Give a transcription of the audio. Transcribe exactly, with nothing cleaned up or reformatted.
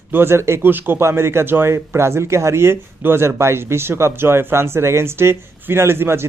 দু হাজার একুশ কোপা আমেরিকা জয় ব্রাজিলকে হারিয়ে, দু বিশ্বকাপ জয় ফ্রান্সের এগেনস্টে, ফিনালিসিমা।